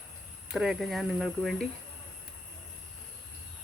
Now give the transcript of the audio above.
ഇത്രയൊക്കെ ഞാൻ നിങ്ങൾക്ക് വേണ്ടി.